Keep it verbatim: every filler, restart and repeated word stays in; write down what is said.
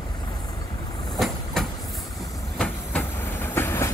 (no speech)